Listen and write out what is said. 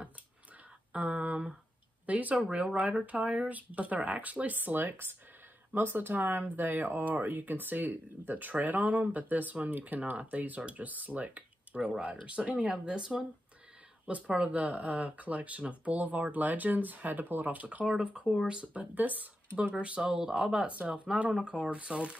These are RealRyder tires, but they're actually slicks. Most of the time they are, you can see the tread on them, but this one you cannot. These are just slick Real Riders. So anyhow, this one was part of the collection of Boulevard Legends. Had to pull it off the card, of course, but this booger sold all by itself, not on a card, sold for